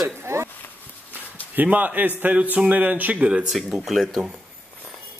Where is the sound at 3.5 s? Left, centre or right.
Centre.